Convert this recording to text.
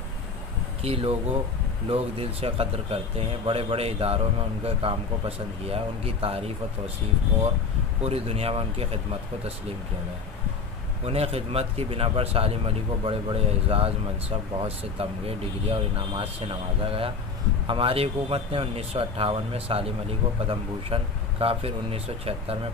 की लोग दिल से कद्र करते हैं। बड़े बड़े इदारों में उनके काम को पसंद किया है। उनकी तारीफ़ और तौसीफ़ और पूरी दुनिया में उनकी खिदमत को तस्लीम किया गया। उन्हें खिदमत की बिना पर सालिम अली को बड़े बड़े एज़ाज़, मनसब, बहुत से तमग़े, डिग्रियाँ और इनामात से नवाजा गया। हमारी हुकूमत ने 1958 में सालिम अली को पद्म भूषण का, फिर 1976 में।